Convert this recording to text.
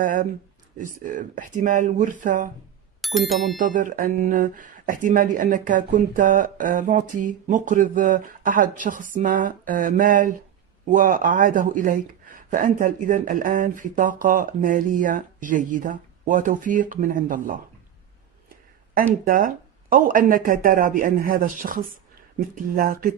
احتمال ورثة كنت منتظر، أن احتمال أنك كنت معطي مقرض أحد شخص ما مال وأعاده إليك، فأنت إذن الآن في طاقة مالية جيدة وتوفيق من عند الله. أنت أو أنك ترى بأن هذا الشخص مثل.